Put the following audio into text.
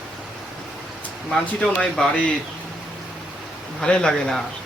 মানসিটাও নাই বাড়ির, ভালোই লাগে না।